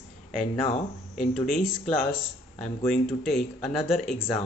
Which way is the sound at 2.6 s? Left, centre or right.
Centre.